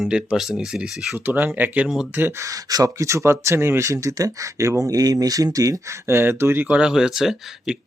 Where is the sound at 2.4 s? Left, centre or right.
Right.